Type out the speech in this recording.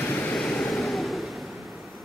(no speech)